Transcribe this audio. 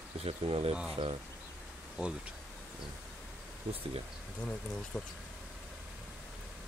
Viš kako ima lepu šar. Odličan. Pusti ga. Da ne, nego što ću.